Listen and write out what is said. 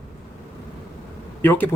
이렇게.